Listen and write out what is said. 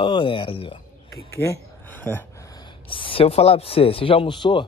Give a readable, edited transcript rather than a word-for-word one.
Ô, Nésio. Que que é? Se eu falar pra você, você já almoçou?